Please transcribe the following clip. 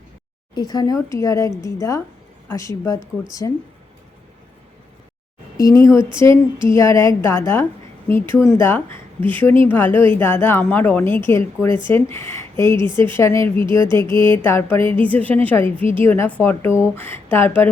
এখানেও টিয়ার এক দিদা আশীর্বাদ করছেন। ইনি হচ্ছেন টিয়ার এক দাদা, মিঠুন দা। ভীষণই ভালো এই দাদা, আমার অনেক হেল্প করেছেন এই রিসেপশানের ভিডিও থেকে, তারপরে রিসেপশানে সরি ভিডিও না ফটো, তারপরে।